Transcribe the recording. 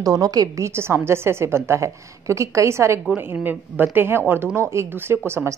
दोनों के बीच सामंजस्य से बनता है, क्योंकि कई सारे गुण इनमें बनते हैं और दोनों एक दूसरे को समझते।